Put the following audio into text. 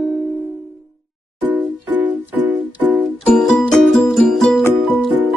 (no speech)